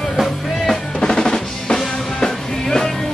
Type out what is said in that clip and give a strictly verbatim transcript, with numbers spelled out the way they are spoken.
Lo crea.